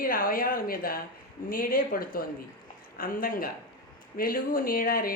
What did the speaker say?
అవయవాల మీద నీడే పడుతోంది అందంగా. వెలుగు నీడ.